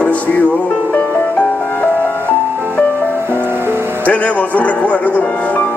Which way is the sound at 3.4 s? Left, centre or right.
Right.